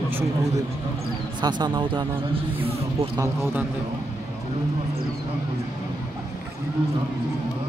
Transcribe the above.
중부들, 사산 ауданы, орталық аудан деп.